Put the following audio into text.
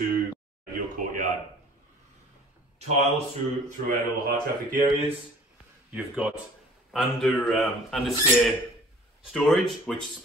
Your courtyard. Tiles throughout all the high traffic areas. You've got understair storage, which